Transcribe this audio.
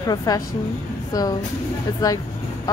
Profession, so it's like.